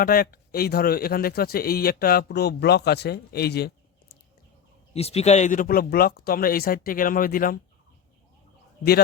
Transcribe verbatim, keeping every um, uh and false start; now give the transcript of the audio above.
এই ধরো এখানে দেখতে পাচ্ছি এই একটা পুরো ব্লক আছে, এই যে স্পিকার, এই দুটো পুরো ব্লক। তো আমরা এই সাইড থেকে এরমভাবে দিলাম, দিয়ে।